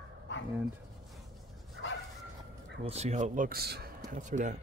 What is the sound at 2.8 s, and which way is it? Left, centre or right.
Speech, right.